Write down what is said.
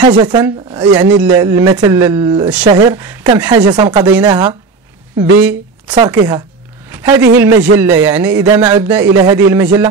حاجة، يعني المثل الشهير، كم حاجة قضيناها بتركها. هذه المجلة، يعني إذا ما عدنا إلى هذه المجلة.